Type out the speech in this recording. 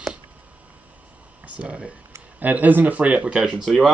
So it isn't a free application, so you